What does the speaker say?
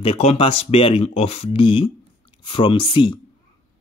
The compass bearing of D from C.